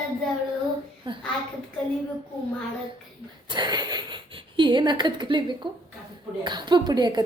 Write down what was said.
ಅವಳು ಹಾಕದ್ ಕಲಿಬೇಕು, ಮಾಡೋದ್ ಕಲಿಬೇಕು. ಏನು ಹಾಕೋದು ಕಲಿಬೇಕು? ಕಾಫಿ ಪುಡಿ ಹಾಕೋದು.